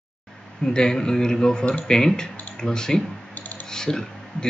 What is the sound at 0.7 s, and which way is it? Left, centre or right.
A man's voice, centre.